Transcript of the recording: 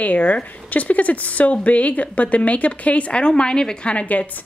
Just because it's so big, but the makeup case, I don't mind if it kind of gets